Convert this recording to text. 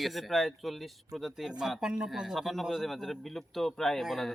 প্রায় 40 প্রজাতির মাছ, 56 প্রজাতির মাছ, যেটা বিলুপ্ত প্রায় বলা।